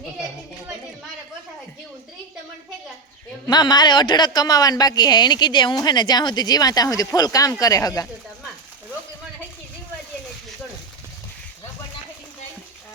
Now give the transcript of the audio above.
નિરાંતે જીવવા દે ને મારે પાછા જીવું 30 તો મણ થઈ ગયા. માં, મારે અઢળક કમાવાનું બાકી હે. એને કીધે હું હે ને જ્યાં સુધી જીવા ત્યાં સુધી ફૂલ કામ કરે હગા. રોગી મને હરખી જીવવા દે ને એટલું ઘણું. રબર નાખી દીધું.